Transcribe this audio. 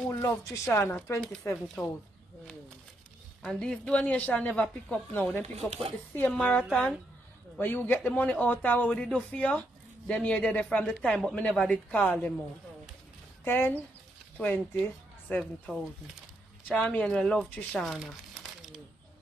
Who love Trishana, 27,000. And these donation never pick up now. They pick up with the same marathon where you get the money out of what we did do for you. Them here there from the time, but me never did call them out. 10, 20, 7,000. Charmaine, we love Trishana.